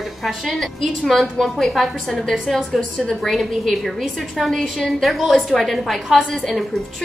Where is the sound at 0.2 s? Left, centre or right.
Centre.